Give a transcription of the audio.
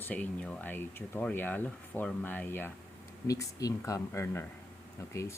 Sa inyo ay tutorial for my mixed income earner. Okay,